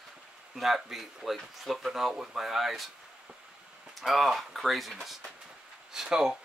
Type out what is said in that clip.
Not be like flipping out with my eyes. Ah, craziness. So.